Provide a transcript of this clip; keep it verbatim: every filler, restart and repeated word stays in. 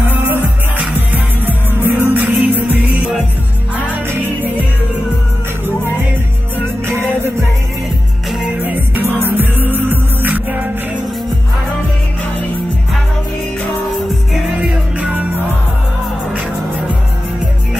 You mean to me, I mean to you. Together, baby, there is no lose. Got you. I don't need money, I don't need gold. Girl, you're my all.